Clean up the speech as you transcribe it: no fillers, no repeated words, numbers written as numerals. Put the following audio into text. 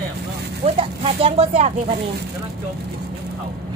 อุ้ย ถ้าแกงบ่แซ่บสิบัดนี้ กำลังจมกินหิวข้าว